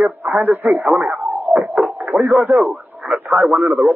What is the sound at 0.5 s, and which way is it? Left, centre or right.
Speech, right.